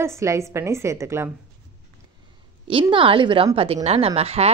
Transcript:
Slice பண்ணி சேர்த்துக்கலாம். இந்த ஆலிவேராவும் பார்த்திங்கன்னா நம்ம ஹேர்